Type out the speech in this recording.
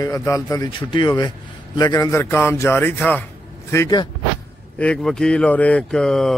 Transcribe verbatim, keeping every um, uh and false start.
अदालतों की छुट्टी होवे, लेकिन अंदर काम जारी था। ठीक है, एक वकील और एक।